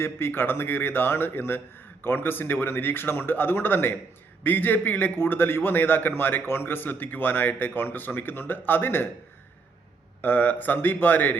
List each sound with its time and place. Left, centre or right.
0.0 s a man's voice: left
10.2 s a man's voice: left